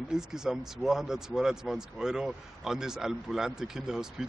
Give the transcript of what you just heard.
Insgesamt 222 Euro an das ambulante Kinderhospiz.